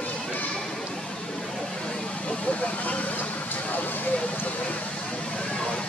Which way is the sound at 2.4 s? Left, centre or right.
Left.